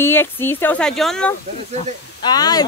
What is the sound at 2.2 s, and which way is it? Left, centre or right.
Speech, centre.